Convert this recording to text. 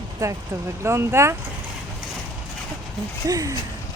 Tak to wygląda.